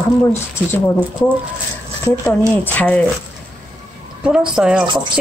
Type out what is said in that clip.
한 번씩 뒤집어 놓고 이렇게 했더니 잘 불었어요.